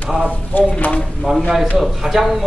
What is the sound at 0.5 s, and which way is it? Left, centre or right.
Speech, left.